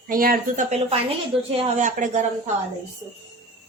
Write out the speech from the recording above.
અહીંયા અડધું તપેલું પાણી લીધું છે, હવે આપણે ગરમ થવા દઈશું.